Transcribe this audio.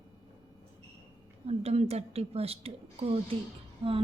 అడ్డం 31 కోతి.